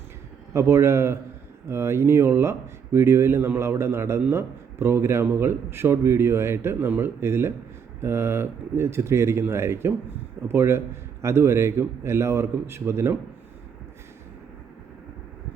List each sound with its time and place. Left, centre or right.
0.5 s a man's voice: right